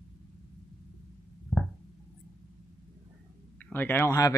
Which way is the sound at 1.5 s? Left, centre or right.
Centre.